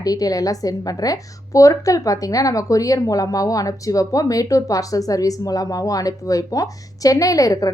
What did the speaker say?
Detail எல்லாம் send பண்ணுறேன். பொருட்கள் பார்த்திங்கன்னா நம்ம கொரியர் மூலமாகவும் அனுப்பிச்சி வைப்போம், மேட்டூர் பார்சல் சர்வீஸ் மூலமாகவும் அனுப்பி வைப்போம். சென்னையில் இருக்கிற